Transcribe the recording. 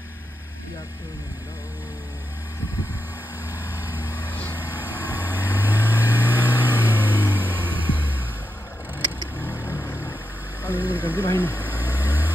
कर दी भाई ने।